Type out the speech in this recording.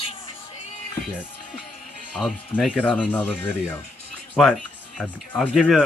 Shit. I'll make it on another video. But I'll give you